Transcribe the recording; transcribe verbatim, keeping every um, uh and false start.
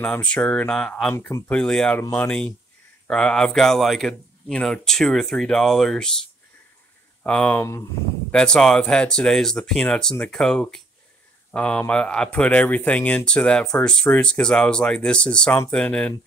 I'm sure, and I, I'm completely out of money. I've got like a, you know, two or three dollars. Um, that's all I've had today is the peanuts and the Coke. Um, I, I put everything into that first fruits 'cause I was like, this is something. And